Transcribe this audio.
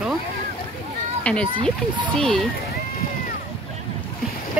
And as you can see,